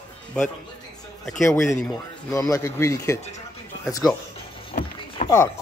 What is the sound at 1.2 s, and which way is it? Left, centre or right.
Speech, centre.